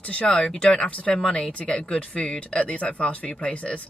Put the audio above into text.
To show you don't have to spend money to get good food at these like fast food places.